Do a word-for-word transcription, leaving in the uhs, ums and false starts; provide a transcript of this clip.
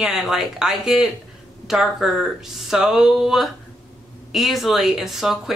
Like, I get darker so easily and so quick.